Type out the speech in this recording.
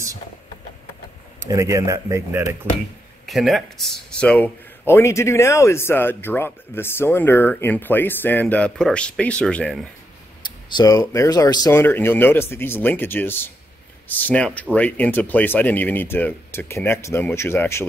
And again, that magnetically connects. So all we need to do now is drop the cylinder in place and put our spacers in. So there's our cylinder, and you'll notice that these linkages snapped right into place. I didn't even need to connect them, which is actually